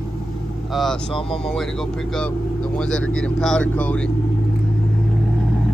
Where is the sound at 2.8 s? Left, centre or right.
Centre.